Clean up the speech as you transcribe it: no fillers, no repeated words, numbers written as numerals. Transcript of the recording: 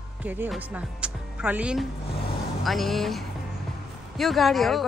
के अरे उसमा प्रलिन। अनि यो गाडी हो।